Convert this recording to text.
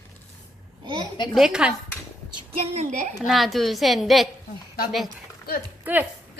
네 칸. 죽겠는데? 하나, 둘, 셋, 넷. 나도. 넷. 끝. 끝.